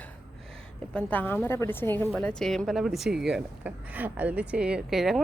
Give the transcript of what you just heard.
ഇപ്പം താമര പിടിച്ച് നിൽക്കും പോലെ ചേമ്പല പിടിച്ച് നിൽക്കുകയാണ്. അതിൽ കിഴങ്ങ്.